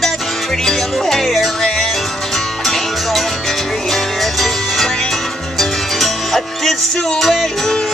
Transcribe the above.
That pretty yellow hair, and I ain't gonna be here to sing this way.